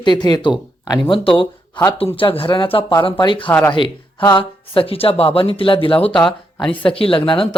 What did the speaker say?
तेथे येतो आणि म्हणतो, हा तुमच्या घराण्याचा पारंपरिक हार आहे. हा सखीच्या बाबांनी तिला दिला होता आणि सखी लग्नानंतर.